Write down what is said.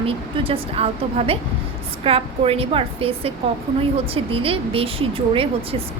আমি একটু জাস্ট আলতোভাবে স্ক্রাব করে নিব। আর ফেসে কখনোই হচ্ছে দিলে বেশি জোরে হচ্ছে।